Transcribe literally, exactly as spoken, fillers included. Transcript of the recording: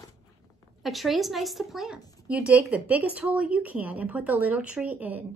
A tree is nice to plant. You dig the biggest hole you can and put the little tree in.